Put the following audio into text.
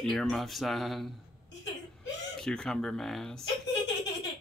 Earmuffs on. Cucumber mask.